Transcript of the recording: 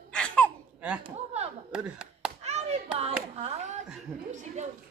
ও বাবা, আরে বাবা, কি খুশি।